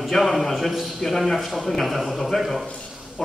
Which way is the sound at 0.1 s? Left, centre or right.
Centre.